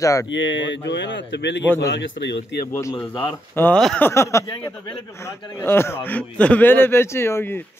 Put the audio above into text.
ये जो है ना तबेले की खुराक इस तरह ही होती है, बहुत मजेदार। हाँ। जाएंगे तबेले पे खुराक करेंगे, अच्छी खुराक होगी। तबेले पे अच्छी होगी।